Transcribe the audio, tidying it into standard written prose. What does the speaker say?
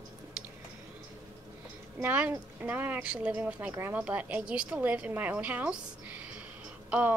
Now I'm actually living with my grandma, but I used to live in my own house.